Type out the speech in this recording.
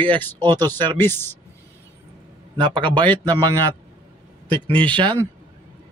Auto Service. Napakabait na mga technician.